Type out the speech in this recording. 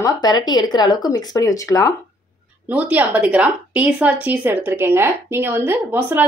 நம்ம பெரட்டி எடுக்கிற அளவுக்கு மிக்ஸ் பண்ணி வச்சுக்கலாம். 150 கிராம் பீஸா சீஸ் எடுத்திருக்கேங்க. நீங்கள் வந்து மொசரா.